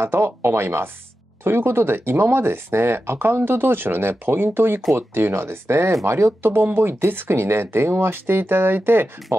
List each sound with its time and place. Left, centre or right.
0.0 s speech: right